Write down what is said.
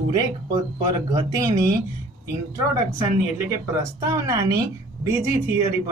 સુરેખ પથ પર ગતિની ઇન્ટ્રોડક્શનની, એટલે કે પ્રસ્તાવનાની બીજી થિયરી.